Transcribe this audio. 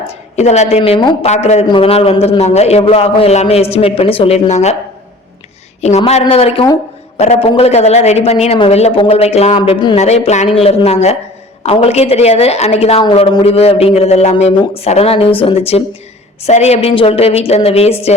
இது எல்லாத்தையுமே பார்க்குறதுக்கு முதல் நாள் வந்திருந்தாங்க. எவ்வளோ ஆகும் எல்லாமே எஸ்டிமேட் பண்ணி சொல்லியிருந்தாங்க. எங்கள் அம்மா இருந்த வரைக்கும் வர்ற பொங்கலுக்கு அதெல்லாம் ரெடி பண்ணி நம்ம வெளில பொங்கல் வைக்கலாம் அப்படி இப்படின்னு நிறைய பிளானிங்கில் இருந்தாங்க. அவங்களுக்கே தெரியாது அன்றைக்கி தான் அவங்களோட முடிவு அப்படிங்கிறது எல்லாமே. சடனாக நியூஸ் வந்துச்சு. சரி அப்படின்னு சொல்லிட்டு வீட்டில் இருந்த வேஸ்ட்டு.